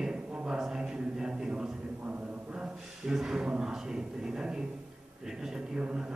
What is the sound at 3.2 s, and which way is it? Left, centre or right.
A man's voice, centre.